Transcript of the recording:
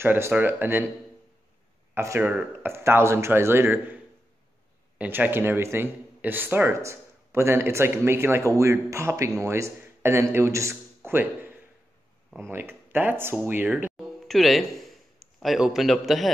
Try to start it, and then after 1,000 tries later and checking everything, it starts. But then it's like making like a weird popping noise, and then it would just quit. I'm like, that's weird. Today, I opened up the head.